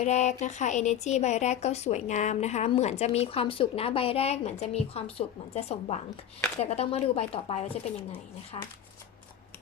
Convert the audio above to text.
แรกนะคะ Energy ใบแรกก็สวยงามนะคะ เหมือนจะมีความสุขนะใบแรกเหมือนจะมีความสุขเหมือนจะสมหวัง แต่ก็ต้องมาดูใบต่อไปว่าจะเป็นยังไงนะคะ